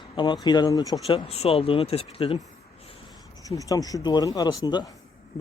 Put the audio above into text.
Ama kıyılardan da çokça su aldığını tespitledim. Çünkü tam şu duvarın arasında.